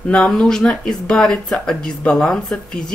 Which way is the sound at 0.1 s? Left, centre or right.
Centre.